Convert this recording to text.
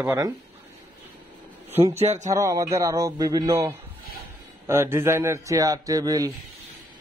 পারেন। Swing chair ছাড়াও আমাদের আরো বিভিন্ন ডিজাইনের চেয়ার, টেবিল।